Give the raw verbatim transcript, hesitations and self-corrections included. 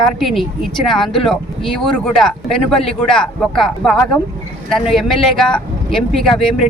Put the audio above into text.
పార్టీని ఇచ్చిన అందులో ఈ ఊరు కూడా పెనుబల్లి కూడా ఒక భాగం. నన్ను ఎమ్మెల్యేగా, ఎంపీగా వేమిరెడ్డి.